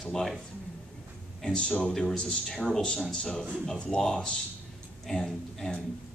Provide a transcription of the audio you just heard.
To life. And so there was this terrible sense of loss and